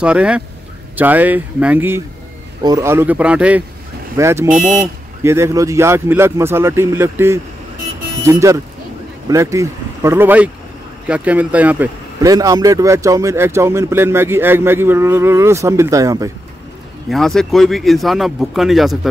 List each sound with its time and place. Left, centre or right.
0.0 s speech: centre
4.5 s speech: right
5.2 s speech: centre
17.1 s speech: centre